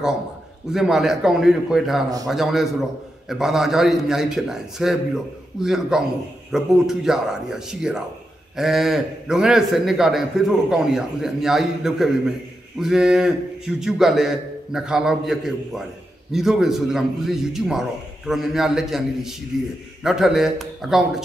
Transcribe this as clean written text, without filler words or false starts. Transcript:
ကောင့်မှာ ဦးဇင်းမှာလည်း အကောင့်လေးတွေခွဲထားတာ။ ဘာကြောင့်လဲဆိုတော့ ဘာသာခြားတွေအများကြီးဖြစ်နိုင်ဆဲပြီးတော့ ဦးဇင်းအကောင့်ကို report ထုကြတာတွေကရှိခဲ့တာ။ လွန်ခဲ့တဲ့10နှစ်ကတည်း Facebook အကောင့်တွေက ဦးဇင်းအများကြီးလုပ်ခဲ့ပေမဲ့ ဦးဇင်း YouTube ကလည်းနှစ်ခါလောက်ပြက်ခဲ့ဥပါတယ်။ ညီတို့ပင်ဆိုတဲ့က ဦးဇင်း YouTube မှာတော့ တော်တော်များများလက်ကျန်လေးတွေရှိသေးတယ်။ နောက်ထပ်လည်းအကောင့်